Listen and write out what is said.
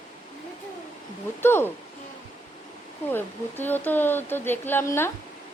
ভূতু? কই ভূতুও তো দেখলাম না।